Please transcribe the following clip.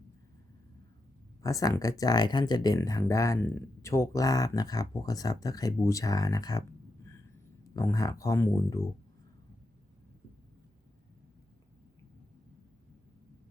พระสังกัจจายท่านจะเด่นทางด้านโชคลาภนะครับโภคทรัพย์ถ้าใครบูชานะครับ ลองหาข้อมูลดู